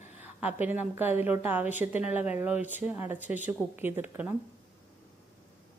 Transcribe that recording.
അപ്പം ഇനി നമുക്ക് അതിലോട്ട് ആവശ്യത്തിനുള്ള വെള്ളം ഒഴിച്ച് അടച്ചു വെച്ച് കുക്ക് ചെയ്തെടുക്കണം.